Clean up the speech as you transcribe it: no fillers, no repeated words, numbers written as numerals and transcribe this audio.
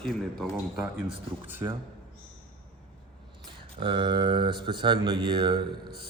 Талон та інструкція. Спеціально є.